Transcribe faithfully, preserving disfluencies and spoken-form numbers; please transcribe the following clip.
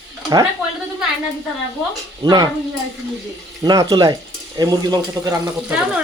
হ্যাঁ? কইলে তো তুমি আয়না দিতা না গো। না। আমি নিয়ে আসি নিজে। না, চলে আয়, এই মুরগির মাংস তোকে রান্না করতে হবে না।